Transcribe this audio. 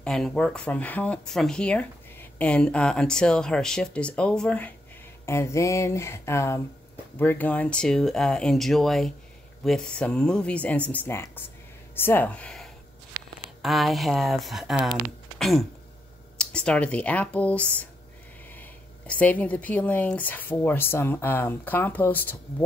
And work from home from here and until her shift is over. And then we're going to enjoy with some movies and some snacks. So I have started the apples, saving the peelings for some compost.